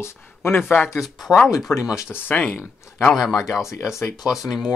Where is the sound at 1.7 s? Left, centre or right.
Left.